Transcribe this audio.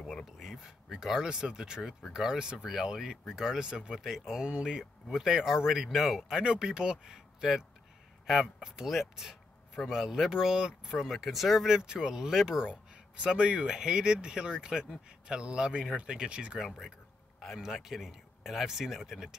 Want to believe, regardless of the truth, regardless of reality, regardless of what they already know. I know people that have flipped from a liberal, from a conservative to a liberal. Somebody who hated Hillary Clinton to loving her, thinking she's groundbreaker. I'm not kidding you. And I've seen that within a